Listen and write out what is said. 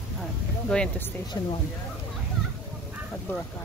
Going to Station 1 at Boracay.